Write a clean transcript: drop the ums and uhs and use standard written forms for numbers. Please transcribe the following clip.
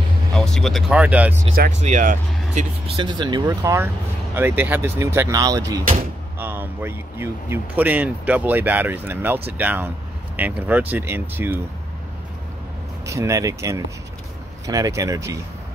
I will see what the car does. It's actually, see, since it's a newer car, they have this new technology where you put in double A batteries and it melts it down and converts it into kinetic energy. Kinetic energy.